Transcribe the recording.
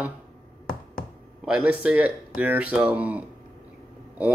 Like, let's say there's some